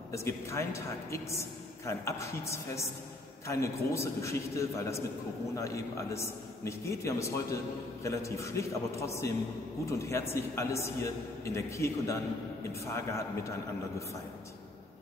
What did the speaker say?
Es gibt keinen Tag X, kein Abschiedsfest, keine große Geschichte, weil das mit Corona eben alles nicht geht. Wir haben es heute relativ schlicht, aber trotzdem gut und herzlich alles hier in der Kirche und dann im Pfarrgarten miteinander gefeiert.